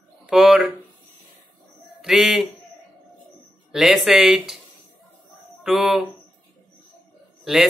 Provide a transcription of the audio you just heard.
4, 3, less 8, 2, less.